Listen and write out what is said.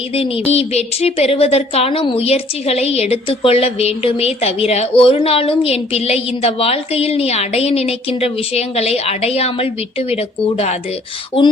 நீ வெற்றி பெறுவதற்கான முயற்சிகளை எடுத்துக்கொள்ள வேண்டுமே தவிர ஒரு நாளும் என் பிள்ளை இந்த வாழ்க்கையில் நீ அடைய நினைக்கின்ற விஷயங்களை அடையாமல் விட்டுவிடக் கூடாது. உன்.